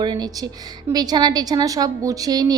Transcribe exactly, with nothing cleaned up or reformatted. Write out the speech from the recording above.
করে নিচ্ছি। বিছানা টিছানা সব গুছিয়েই নিয়ে।